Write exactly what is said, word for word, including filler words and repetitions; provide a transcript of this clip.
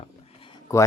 กว่า